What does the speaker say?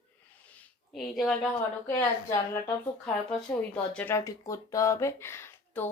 এই জায়গাটা হাওয়া ঢোকে, আর জানলাটাও তো খারাপ আছে, ওই দরজাটাও ঠিক করতে হবে। তো।